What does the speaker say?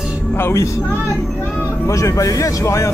Ah oui. Moi je vais pas les lunettes, je vois rien.